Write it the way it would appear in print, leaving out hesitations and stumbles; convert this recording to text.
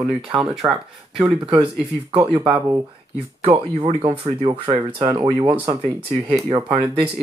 New counter trap, purely because if you've got your Babel, you've already gone through the Orcustrated Return, or you want something to hit your opponent, this